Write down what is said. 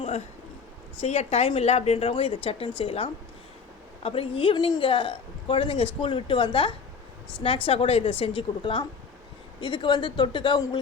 செய்ய டைம் இல்லை அப்படின்றவங்க இதை சட்டுன்னு செய்யலாம். அப்புறம் ஈவினிங் குழந்தைங்க ஸ்கூல் விட்டு வந்தால் ஸ்நாக்ஸாக கூட இதை செஞ்சு கொடுக்கலாம். இதுக்கு வந்து தொட்டுக்க உங்களுக்கு.